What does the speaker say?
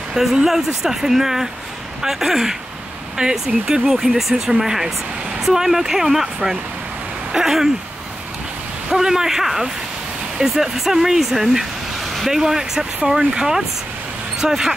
There's loads of stuff in there and it's in good walking distance from my house. So I'm okay on that front. Problem I have is that for some reason they won't accept foreign cards. So I've had